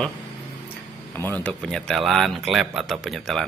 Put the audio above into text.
Namun untuk penyetelan klep atau penyetelan